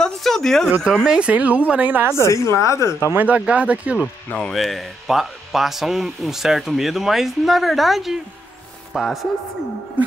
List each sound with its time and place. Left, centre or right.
0.0 s a sound: centre
1.0 s speech: centre
1.3 s speech: right
2.1 s a woman's voice: left
3.2 s speech: right
4.4 s speech: centre